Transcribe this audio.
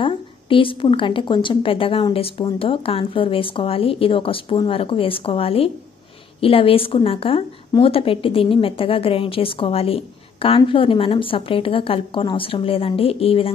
Tea spoon కంటే కొంచెం పెద్దగా ఉండే స్పూన్తో కార్న్ఫ్లోర్ వేసుకోవాలి. ఇది ఒక స్పూన్ వరకు వేసుకోవాలి. ఇలా వేసుకున్నాక మూత పెట్టి దీన్ని మెత్తగా గ్రైండ్ చేసుకోవాలి. కార్న్ఫ్లోర్ని మనం సపరేట్గా కలుపుకోని అవసరం లేదండి. ఈ విధంగా.